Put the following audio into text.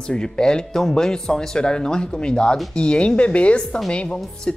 De pele. Então, banho de sol nesse horário não é recomendado. E em bebês também vamos